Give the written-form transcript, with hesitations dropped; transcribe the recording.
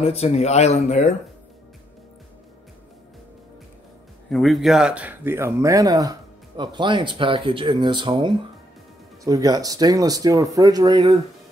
It's in the island there. And we've got the Amana appliance package in this home. So we've got stainless steel refrigerator.